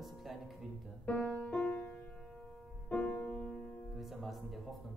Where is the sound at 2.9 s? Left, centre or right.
Left.